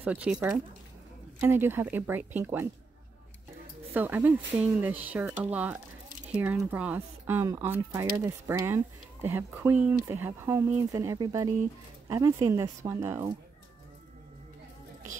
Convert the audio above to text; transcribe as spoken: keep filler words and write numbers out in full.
So cheaper. And they do have a bright pink one. So I've been seeing this shirt a lot here in Ross. Um, On Fire, this brand. They have queens, they have homies and everybody. I haven't seen this one though.